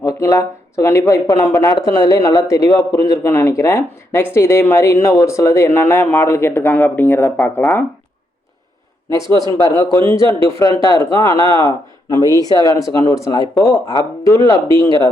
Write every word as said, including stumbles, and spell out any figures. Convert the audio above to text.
ஓகேங்களா? ஸோ கண்டிப்பாக இப்போ நம்ம நடத்துனதுலேயே நல்லா தெளிவாக புரிஞ்சிருக்குன்னு நினைக்கிறேன். நெக்ஸ்ட் இதே மாதிரி இன்னும் ஒரு சிலது என்னென்ன மாடல் கேட்டிருக்காங்க அப்படிங்கிறத பார்க்கலாம். நெக்ஸ்ட் கொஸ்டின் பாருங்கள். கொஞ்சம் டிஃப்ரெண்ட்டாக இருக்கும், ஆனால் நம்ம ஈஸியாக ஆன்சர் கண்டுபிடிச்சிடலாம். இப்போது அப்துல் அப்படிங்கிறத.